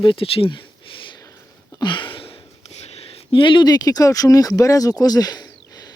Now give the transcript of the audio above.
Робити чи ні. Є люди, які кажуть, що в них березу кози.